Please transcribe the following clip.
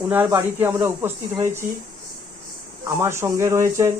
ওনার বাড়িতে আমরা উপস্থিত হয়েছি। আমার সঙ্গে রয়েছেন।